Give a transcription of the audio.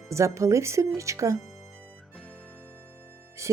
Запалив сірничка.